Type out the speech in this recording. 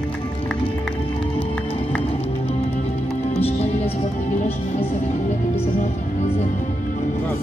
Mișcările sportivilor și mai ales săriturile trebuie să nu afecteze.